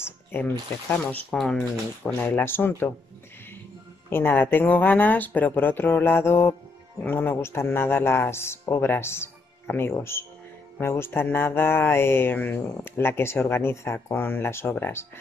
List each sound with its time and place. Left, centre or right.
0.0 s a sound: left
0.9 s speech: centre
2.1 s speech: left
4.1 s speech: left